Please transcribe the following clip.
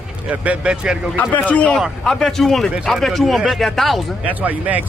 Yeah, bet you had to go get you another car. I bet you want to bet that 1,000. That's why you mad,